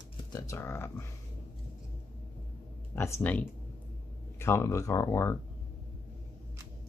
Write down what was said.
But that's alright. That's neat. Comic book artwork.